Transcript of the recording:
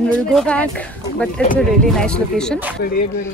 We'll go back, but it's a really nice location.